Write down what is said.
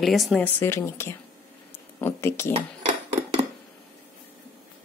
Лесные сырники. Вот такие.